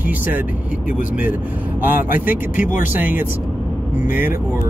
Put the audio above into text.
He said it was mid. I think people are saying it's mid or